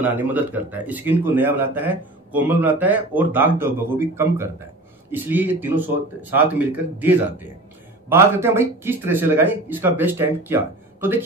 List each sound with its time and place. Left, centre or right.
0.0 s speech: centre